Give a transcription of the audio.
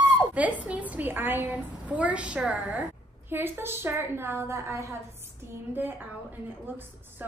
This needs to be ironed for sure. Here's the shirt now that I have steamed it out, and it looks so